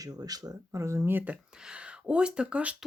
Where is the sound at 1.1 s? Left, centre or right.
Centre.